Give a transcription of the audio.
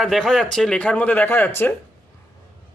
দেখা যাচ্ছে, লেখার মধ্যে দেখা যাচ্ছে।